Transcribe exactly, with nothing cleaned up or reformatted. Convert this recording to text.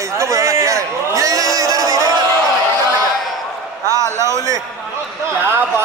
इसको बोला क्या है? इधर इधर इधर इधर इधर। हाँ, लवली। क्या।